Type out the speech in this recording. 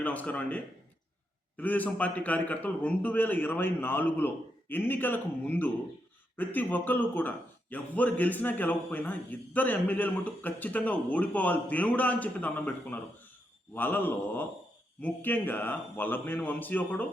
నమస్కారం అండి. తెలుగుదేశం పార్టీ కార్యకర్తలు 2024లో ఎన్నికలకు ముందు ప్రతి ఒక్కళ్ళు కూడా ఎవ్వరు గెలిచినా గెలవకపోయినా ఇద్దరు ఎమ్మెల్యేలు మటుకు ఖచ్చితంగా ఓడిపోవాలి దేవుడా అని చెప్పి దండం పెట్టుకున్నారు. వాళ్ళల్లో ముఖ్యంగా వల్లభనేని వంశీ ఒకడు.